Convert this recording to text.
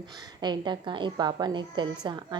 ఏంటక్క ఈ పాప నీకు తెలుసా?